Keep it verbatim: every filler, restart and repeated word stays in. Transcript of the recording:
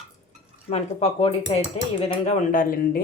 మనకి పకోడీకి అయితే ఈ విధంగా ఉండాలండి.